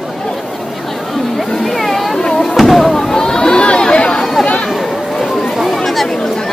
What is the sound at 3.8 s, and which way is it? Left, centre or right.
Chatter, left.